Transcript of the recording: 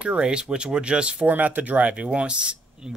Erase, which will just format the drive. It won't